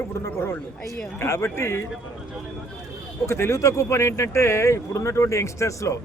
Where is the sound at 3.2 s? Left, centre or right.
Left.